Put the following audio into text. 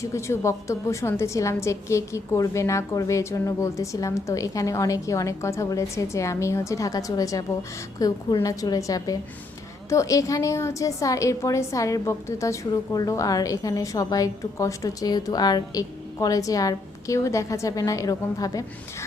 কিছু কিছু বক্তব্য শুনতেছিলাম যে কে কী করবে না করবে, এজন্য বলতেছিলাম। তো এখানে অনেকে অনেক কথা বলেছে যে আমি হচ্ছে ঢাকা চলে যাব, কেউ খুলনা চলে যাবে। তো এখানে হচ্ছে স্যার, এরপরে স্যারের বক্তৃতা শুরু করলো। আর এখানে সবাই একটু কষ্ট, যেহেতু আর কলেজে আর কেউ দেখা যাবে না এরকমভাবে।